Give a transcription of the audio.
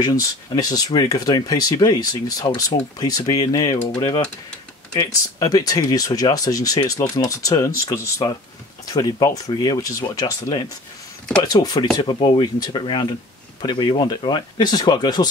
And this is really good for doing PCBs, so you can just hold a small PCB in there or whatever. It's a bit tedious to adjust, as you can see it's lots and lots of turns because it's a threaded bolt through here, which is what adjusts the length. But it's all fully tippable, you can tip it round and put it where you want it, right? This is quite good. It's also